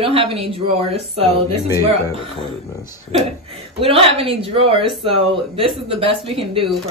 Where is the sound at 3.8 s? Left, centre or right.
Centre.